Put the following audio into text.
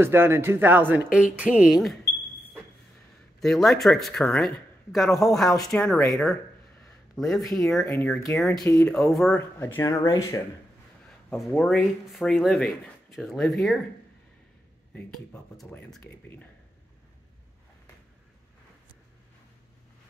Was done in 2018. The electric's current. You've got a whole house generator. Live here and you're guaranteed over a generation of worry-free living. Just live here and keep up with the landscaping.